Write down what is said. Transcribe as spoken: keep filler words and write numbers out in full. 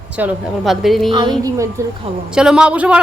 চলো এখন ভাত বেড়ে নিই। আমি ডিমের ঝোল খাবো। চলো মা, বসে পড়ো।